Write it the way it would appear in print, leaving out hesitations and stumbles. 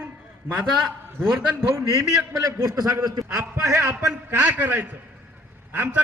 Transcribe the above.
माझा गोवर्धन भाऊ नेहमी एक मला गोष्ट सांगत असते, आप्पा हे आपण काय करायचं आमचा.